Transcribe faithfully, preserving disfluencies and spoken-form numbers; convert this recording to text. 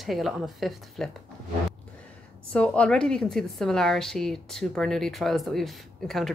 Tail on the fifth flip. So already we can see the similarity to Bernoulli trials that we've encountered.